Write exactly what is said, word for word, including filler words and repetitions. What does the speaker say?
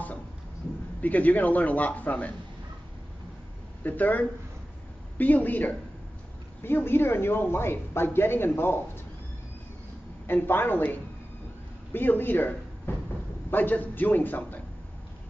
Because you're gonna learn a lot from it. The third, be a leader. Be a leader in your own life by getting involved. And finally, be a leader by just doing something.